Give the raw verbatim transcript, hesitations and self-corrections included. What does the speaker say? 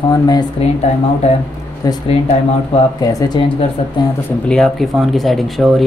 Phone में screen time out है तो screen time out को आप कैसे चेंज कर सकते हैं। तो सिंपली आपकी फ़ोन की सेटिंग शो हो रही है।